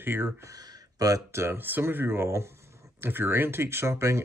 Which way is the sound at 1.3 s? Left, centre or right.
Right.